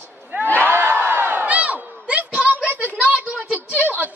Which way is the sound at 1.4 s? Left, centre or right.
Right.